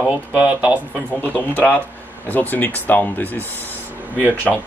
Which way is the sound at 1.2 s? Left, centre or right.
Left.